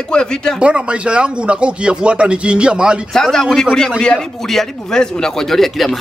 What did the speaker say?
Ikuwe vita. Mbona maisha yangu unakaa ukiyafuata nikiingia mahali? Sasa uliharibu fence, unakojolea kila mahali.